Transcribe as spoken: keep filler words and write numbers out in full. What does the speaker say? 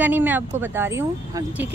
नहीं, मैं आपको बता रही हूँ, हाँ जी। ठीक।